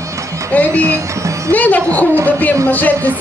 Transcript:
Еми, не е много хубаво да бием мъжете.